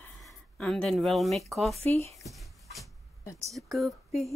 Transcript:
And then we'll make coffee. That's the coffee.